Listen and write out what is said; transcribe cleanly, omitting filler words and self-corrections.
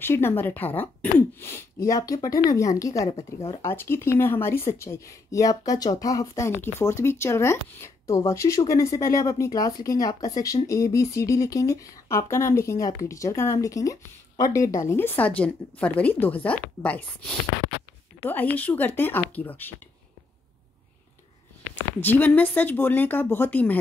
Sheet number 18, ये आपके पठन अभियान की कार्यपत्रिका और आज की थीम है हमारी सच्चाई। ये आपका चौथा हफ्ता यानी कि फोर्थ वीक चल रहा है। तो वर्कशीट शुरू करने से पहले आप अपनी क्लास लिखेंगे, आपका section A B C D लिखेंगे, आपका नाम लिखेंगे, आपके टीचर का नाम लिखेंगे और डेट डालेंगे 7 फरवरी 2022। तो आइए शुरू करते हैं आपकी वर्कशीट। जीवन में सच बोलने का बहुत ही महत्व।